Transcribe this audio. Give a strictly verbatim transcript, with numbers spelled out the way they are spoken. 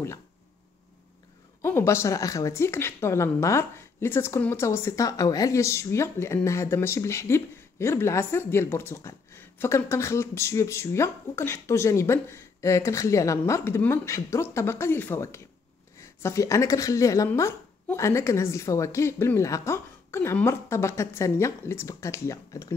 ومباشرة اخواتي كنحطو على النار اللي تتكون متوسطه أو عالية شوية، لأن هذا ماشي بالحليب غير بالعصير ديال البرتقال. فكنبقى نخلط بشوية بشوية وكنحطو جانبا، آه كنخليه على النار بدل ما نحضروا الطبقة ديال الفواكه. صافي أنا كنخليه على النار وأنا كنهز الفواكه بالملعقه وكنعمر الطبقة الثانية اللي تبقات ليا هذوك.